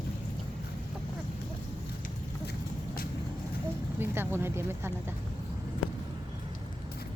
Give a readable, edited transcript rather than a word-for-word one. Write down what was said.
วิ่งตามคุณไอเดียไม่ทันแล้วจ้ะ